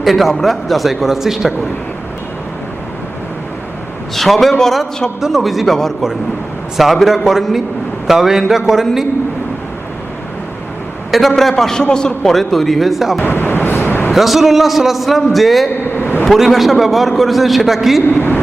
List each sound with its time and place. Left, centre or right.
0.0 s a man's voice: centre
4.1 s a man's voice: centre
11.3 s a man's voice: centre
12.3 s a man's voice: centre
13.2 s vehicle: left
14.1 s a man's voice: centre
16.0 s a sound: left
16.2 s a man's voice: centre
18.0 s a man's voice: left